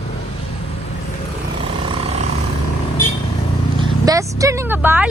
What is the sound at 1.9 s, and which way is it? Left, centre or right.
Vehicle, centre.